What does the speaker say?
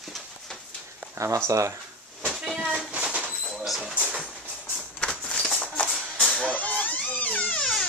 I'm outside. Man. What? I have to pee.